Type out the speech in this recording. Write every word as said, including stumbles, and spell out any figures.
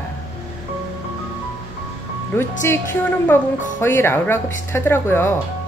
로찌 키우는 법은 거의 라울하고 비슷하더라고요.